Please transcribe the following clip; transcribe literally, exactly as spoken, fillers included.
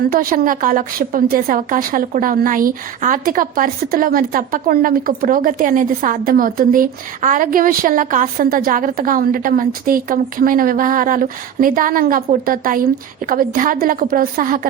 సంతోషంగా కాలక్షేపం చేసే అవకాశాలు కూడా ఉన్నాయి. ఆర్థిక పరిస్థితుల్లో మరి తప్పకుండా మీకు పురోగతి అనేది సాధ్యమవుతుంది. ఆరోగ్య విషయంలో కాస్తంత జాగ్రత్తగా ఉండటం మంచిది. ఇక ముఖ్యమైన వ్యవహారాలు నిదానంగా పూర్తవుతాయి. ఇక విద్యార్థులకు ప్రోత్సాహకర.